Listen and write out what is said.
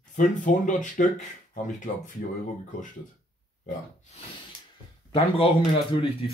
500 Stück, haben ich glaube 4 Euro gekostet. Ja. Dann brauchen wir natürlich die